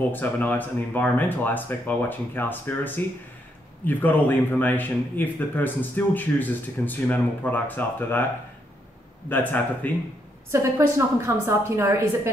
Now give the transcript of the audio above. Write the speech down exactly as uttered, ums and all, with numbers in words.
Forks Over Knives and the environmental aspect by watching Cowspiracy. You've got all the information. If the person still chooses to consume animal products after that, that's apathy. So the question often comes up, you know, is it better